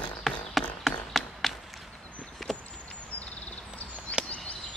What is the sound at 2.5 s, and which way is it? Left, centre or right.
Chop, centre.